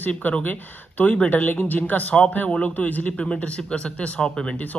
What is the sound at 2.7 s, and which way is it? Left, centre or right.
Speech, left.